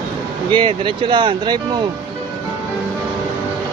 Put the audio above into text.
Sige, diretso lang. Drive mo.